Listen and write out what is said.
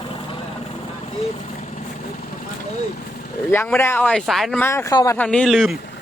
ยังไม่ได้เอาไอ้สายนั้นมาเข้ามาทางนี้ลืม